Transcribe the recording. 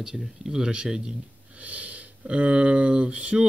И возвращает деньги. Все.